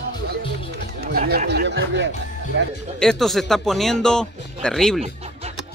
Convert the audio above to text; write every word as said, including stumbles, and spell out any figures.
Muy bien, muy bien, muy bien. Esto se está poniendo terrible.